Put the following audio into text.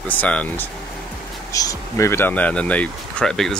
The sand, move it down there, and then they create a big. There's